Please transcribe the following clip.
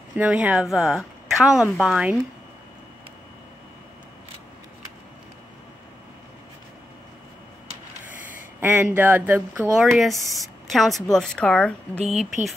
And then we have Columbine. And the glorious Council Bluffs car, the UP.